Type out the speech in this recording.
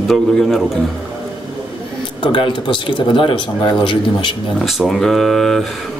Daug daugiau nėra ūkinių. Ką galite pasakyti apie Dariaus Songailo žaidimą šiandien? Songa.